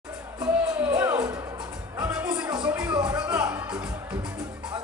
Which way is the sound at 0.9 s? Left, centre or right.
Centre.